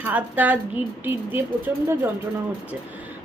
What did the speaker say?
হাত টাত গিট টিট দিয়ে প্রচণ্ড যন্ত্রণা হচ্ছে।